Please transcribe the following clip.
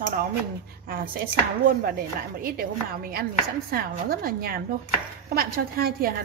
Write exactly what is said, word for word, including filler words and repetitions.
Sau đó mình à, sẽ xào luôn và để lại một ít để hôm nào mình ăn mình sẵn xào, nó rất là nhàn thôi. Các bạn cho hai thìa hạt.